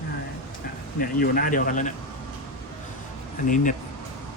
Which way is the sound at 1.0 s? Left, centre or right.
Left.